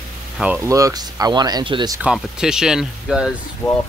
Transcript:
How it looks. I want to enter this competition because, well,